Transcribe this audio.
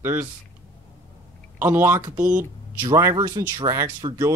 There's unlockable drivers and tracks for Go